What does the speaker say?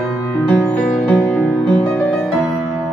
(no speech)